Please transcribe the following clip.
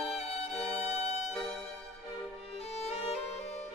(no speech)